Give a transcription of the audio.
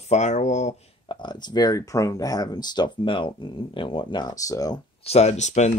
Firewall, it's very prone to having stuff melt and whatnot. So decided to spend